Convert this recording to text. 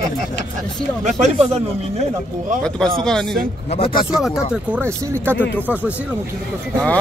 Mais Fally baza nominé na Kora. Bato basuka na nini? Bato basuka ba 4 Kora esili, 4 trophées so esili mokili tosuka.